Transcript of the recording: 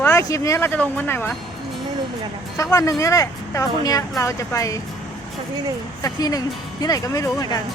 ว่าคลิปนี้เราจะลงวันไหนวะ ไม่รู้เหมือนกันนะ สักวันหนึ่งนี่แหละ แต่ว่าพรุ่งนี้เราจะไป สักที่หนึ่ง สักที่หนึ่งที่ไหนก็ไม่รู้เหมือนกัน